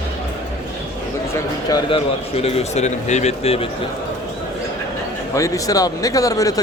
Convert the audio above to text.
Burada güzel hünkâriler var. Şöyle gösterelim. Heybetli heybetli. Hayırlı işler abi. Ne kadar böyle?